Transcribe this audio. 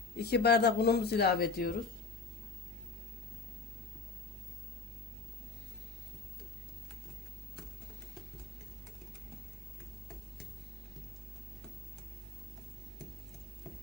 2 bardak unumuzu ilave ediyoruz.